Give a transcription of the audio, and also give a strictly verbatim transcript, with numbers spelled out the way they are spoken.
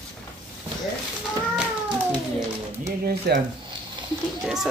This is your room. Here, Jason. Just.